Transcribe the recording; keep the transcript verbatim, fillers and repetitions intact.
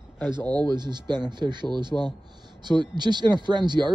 as always, is beneficial as well. So just in a friend's yard.